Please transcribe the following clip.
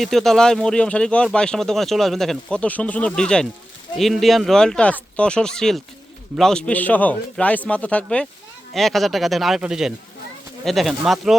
তৃতীয় তলায় মরিয়ম শাড়িঘর 22 নম্বর দোকানে চলে আসবেন। দেখেন কত সুন্দর সুন্দর design, Indian royal touch tussar silk blouse piece সহ, প্রাইস মাত্র থাকবে 1000 টাকা। দেখেন আরেকটা ডিজাইন, এই দেখেন মাত্র।